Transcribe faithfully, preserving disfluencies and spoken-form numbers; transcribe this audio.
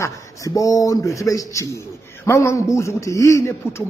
Zibondwe zibe isijingi. Mawungangibuza ukuthi yini ephuthuma.